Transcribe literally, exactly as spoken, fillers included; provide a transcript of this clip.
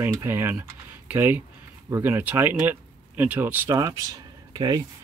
Pan. Okay, we're going to tighten it until it stops. Okay.